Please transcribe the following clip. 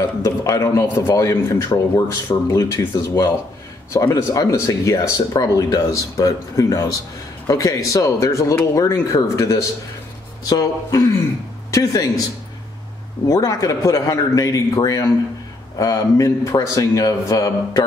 I don't know if the volume control works for Bluetooth as well. So I'm gonna say yes, it probably does, but who knows. Okay, so there's a little learning curve to this. So two things. We're not going to put 180 gram mint pressing of Dark